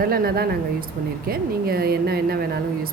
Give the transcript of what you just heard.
கடலெண்ணெய் தான் நாங்கள் யூஸ் பண்ணியிருக்கேன். நீங்கள் என்ன எண்ணெய் வேணாலும் யூஸ்.